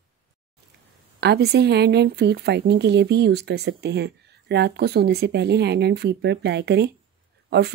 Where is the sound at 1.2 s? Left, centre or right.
Right.